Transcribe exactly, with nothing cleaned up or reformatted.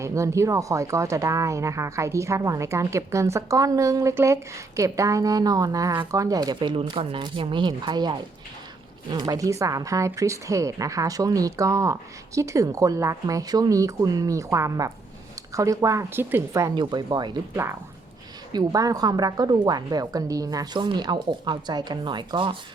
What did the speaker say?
เงินที่รอคอยก็จะได้นะคะ ใครที่คาดหวังในการเก็บเงินสักก้อนนึงเล็ก ๆ เก็บได้แน่นอนนะคะ ก้อนใหญ่เดี๋ยวไปลุ้นก่อนนะ ยังไม่เห็นไพ่ใหญ่ อืมใบที่ สาม High Priestess นะคะ ช่วงนี้ก็คิดถึงคนรักไหม ช่วงนี้คุณมีความแบบ เขาเรียกว่าคิดถึงแฟนอยู่บ่อยๆ หรือเปล่า อยู่บ้านความรักก็ดูหวานแหววกันดีนะ ช่วงนี้เอาอกเอาใจกันหน่อยก็